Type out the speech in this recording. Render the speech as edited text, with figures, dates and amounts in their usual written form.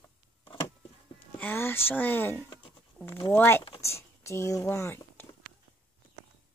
Ashlyn, what do you want?